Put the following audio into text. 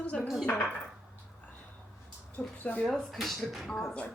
Güzel kazak. Çok güzel. Biraz kışlık bir kazak.